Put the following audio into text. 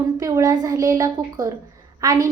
पिवळा झालेला कुकर आणि.